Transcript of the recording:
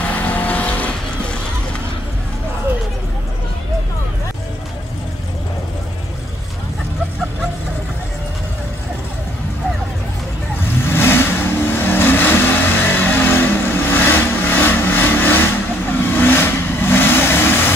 (no speech)